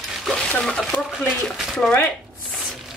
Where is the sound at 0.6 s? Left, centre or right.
Centre.